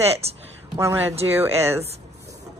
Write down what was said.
What I'm gonna do is